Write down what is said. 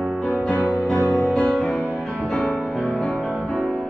(no speech)